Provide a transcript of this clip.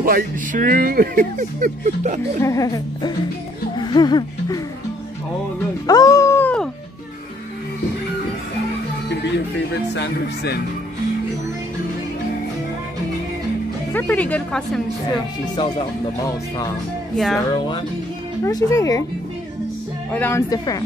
White shoe. Oh, look. Oh! It can be your favorite Sanderson. These are pretty good costumes too. Yeah, she sells out the most, huh? Yeah. Sarah one? Oh, she's right here. Oh, that one's different.